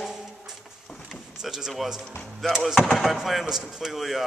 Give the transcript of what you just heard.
Such as it was. That was, my plan was completely